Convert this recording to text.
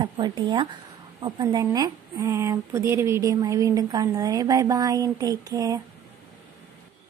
Support ചെയ്യുക. ഒപ്പം തന്നെ പുതിയൊരു വീഡിയോയുമായി വീണ്ടും കാണുന്നവരെ bye bye and take care.